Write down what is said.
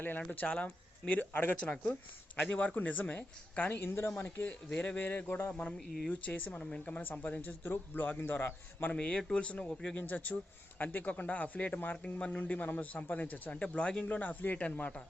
ఇలాంటివి చాలా మీరు అడగచ్చు నాకు. అది వరకు నిజమే. కానీ ఇందులో మనకి వేరే వేరే కూడా మనం యూజ్ చేసి మనం ఇన్కమ్ అనేది సంపాదించవచ్చు త్రూ బ్లాగింగ్ ద్వారా. మనం ఏ ఏ టూల్స్ను ఉపయోగించవచ్చు, అంతేకాకుండా అఫిలియేట్ మార్కెటింగ్ మన నుండి మనం సంపాదించవచ్చు. అంటే బ్లాగింగ్లోనే అఫిలియేట్ అనమాట.